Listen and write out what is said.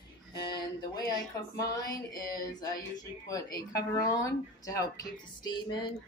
And the way I cook mine is I usually put a cover on to help keep the steam in.